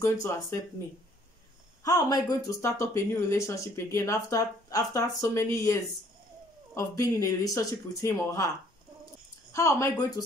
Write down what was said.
Going to accept me? How am I going to start up a new relationship again after so many years of being in a relationship with him or her? How am I going to